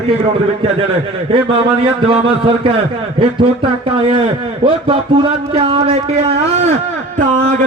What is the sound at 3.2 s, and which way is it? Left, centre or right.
Speech, centre.